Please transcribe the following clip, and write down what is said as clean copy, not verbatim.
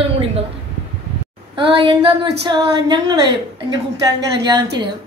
കൂടി പറ. എന്താന്ന് വെച്ചാൽ ഞങ്ങൾ എന്റെ കൂട്ടുകാരന്റെ കല്യാണത്തിന്.